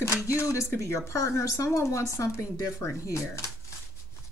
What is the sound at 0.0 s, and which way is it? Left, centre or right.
Speech, left.